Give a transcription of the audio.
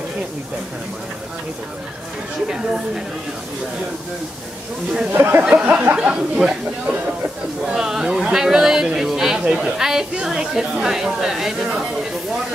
Can't leave that kind of money on the table, though. I guess. I don't know. Well, I really appreciate. I feel like it's fine, but I just, it's